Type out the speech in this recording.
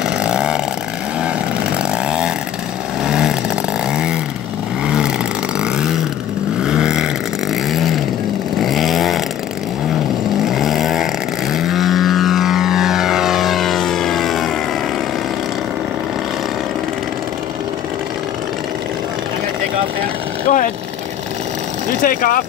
I'm going to take off, Tanner. Go ahead. You take off.